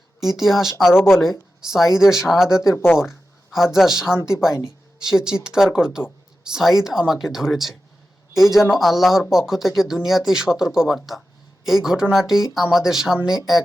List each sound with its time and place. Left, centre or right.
0.2 s speech: centre
2.7 s speech: left
3.1 s speech: centre